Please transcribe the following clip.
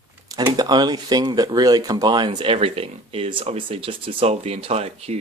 I think the only thing that really combines everything is obviously just to solve the entire cube.